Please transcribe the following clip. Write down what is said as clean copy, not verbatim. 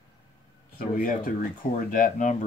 So we have to record that number.